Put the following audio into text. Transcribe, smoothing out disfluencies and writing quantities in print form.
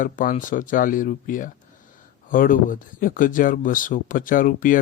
540 રૂપિયા. હળવદ 1250 રૂપિયા.